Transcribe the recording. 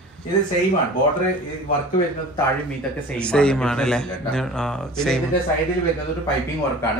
ഇത് സെയിം ആണ്. Border work വരുന്നത് താഴെ മീതൊക്കെ സെയിം സെയിം ആണല്ലേ? പിന്നെ ഇതിന്റെ സൈഡിൽ വരുന്നത് ഒരു പൈപ്പിംഗ് വർക്കാണ്.